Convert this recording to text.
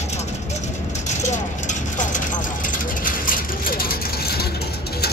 3 पर।